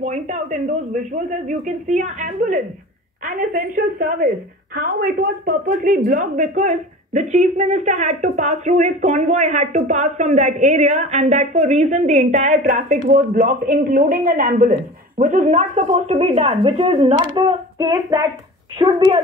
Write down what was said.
Point out in those visuals, as you can see, our ambulance, an essential service, how it was purposely blocked because the chief minister had to pass through, his convoy had to pass from that area, and that for reason the entire traffic was blocked, including an ambulance, which is not supposed to be done, which is not the case that should be.